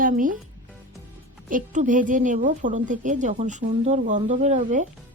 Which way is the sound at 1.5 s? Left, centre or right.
Right.